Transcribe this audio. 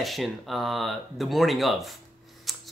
Session the morning of.